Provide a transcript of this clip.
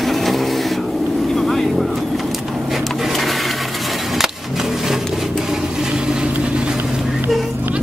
今前いるから。